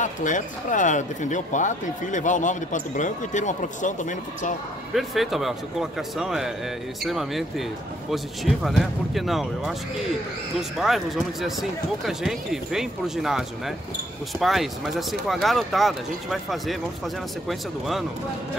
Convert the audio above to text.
Atletas para defender o Pato, enfim, levar o nome de Pato Branco e ter uma profissão também no futsal. Perfeito, Abel. Sua colocação é extremamente positiva, né? Por que não? Eu acho que dos bairros, vamos dizer assim, pouca gente vem para o ginásio, né? Os pais, mas assim com a garotada, a gente vai fazer, vamos fazer na sequência do ano.